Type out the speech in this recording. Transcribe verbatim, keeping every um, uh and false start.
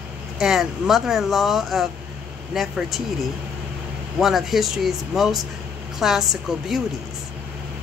And mother-in-law of Nefertiti, one of history's most classical beauties.